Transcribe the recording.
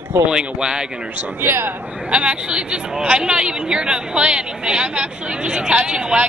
Pulling a wagon or something. Yeah, I'm not even here to play anything. I'm actually just attaching a wagon.